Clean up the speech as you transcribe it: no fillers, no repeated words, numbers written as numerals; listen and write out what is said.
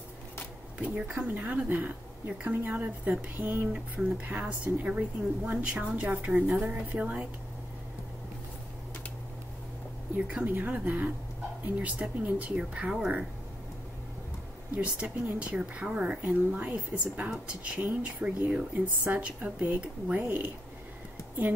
But you're coming out of that. You're coming out of the pain from the past and everything, one challenge after another, I feel like. You're coming out of that and you're stepping into your power. You're stepping into your power, and life is about to change for you in such a big way. In